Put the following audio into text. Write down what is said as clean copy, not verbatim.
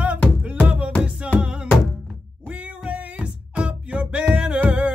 The love of his son. We raise up your banner.